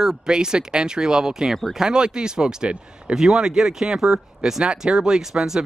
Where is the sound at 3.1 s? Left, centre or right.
Centre.